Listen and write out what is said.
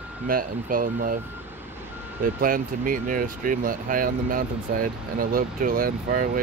met and fell in love. They planned to meet near a streamlet high on the mountainside and elope to a land far away